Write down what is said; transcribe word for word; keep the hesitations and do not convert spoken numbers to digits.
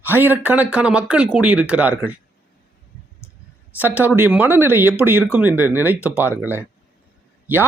ஆயிரக்கணக்கான மக்கள் கூடியிருக்கிறார்கள். சற்று அவருடைய மனநிலை எப்படி இருக்கும் என்று நினைத்து பாருங்களேன்.